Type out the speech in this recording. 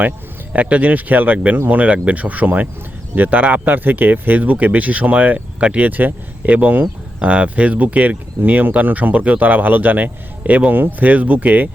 একটা জিনিস খেয়াল রাখবেন, মনে রাখবেন সবসময় যে তারা আপনার থেকে ফেসবুকে বেশি সময় কাটিয়েছে এবং ফেসবুকের নিয়মকানুন সম্পর্কেও তারা ভালো জানে এবং ফেসবুকে।